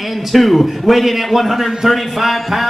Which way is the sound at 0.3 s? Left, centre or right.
Centre.